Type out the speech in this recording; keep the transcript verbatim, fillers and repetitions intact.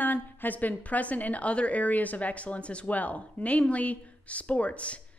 Has been present in other areas of excellence as well, namely sports.